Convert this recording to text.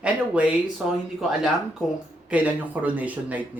Anyway, so hindi ko alam kung kailan yung coronation night.